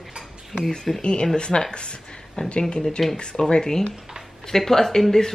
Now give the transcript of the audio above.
He's been eating the snacks and drinking the drinks already. So they put us in this